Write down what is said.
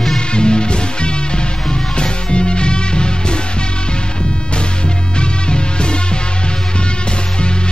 (no speech)